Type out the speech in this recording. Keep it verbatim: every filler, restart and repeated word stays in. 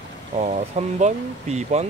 어, 삼 번, B번,